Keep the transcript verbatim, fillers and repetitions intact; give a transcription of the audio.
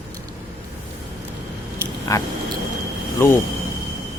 อัด รูป